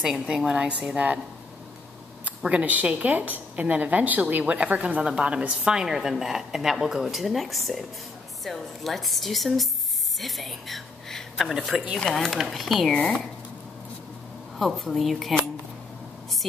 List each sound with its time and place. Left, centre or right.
0.0 s a woman's voice: centre
2.5 s a woman's voice: right; by 12.9 s centre
14.6 s a woman's voice: centre